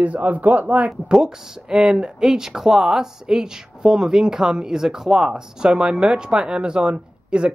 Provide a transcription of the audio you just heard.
I've got like books, and each class, each form of income is a class. So my Merch by Amazon is a